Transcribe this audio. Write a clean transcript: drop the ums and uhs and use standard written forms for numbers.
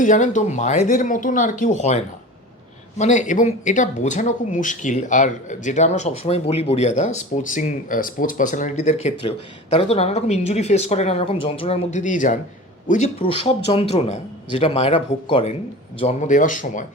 জানেন তো, মায়েদের মতন আর কেউ হয় না, মানে এবং এটা বোঝানো খুব মুশকিল। আর যেটা আমরা সবসময় বলি বরিয়াদা, স্পোর্টস পার্সোনালিটিদের ক্ষেত্রেও তারা তো নানা রকম ইঞ্জুরি ফেস করে, নানা রকম যন্ত্রণার মধ্যে দিয়ে যান। ওই যে প্রসব যন্ত্রণা যেটা মায়েরা ভোগ করেন জন্ম দেওয়ার সময়।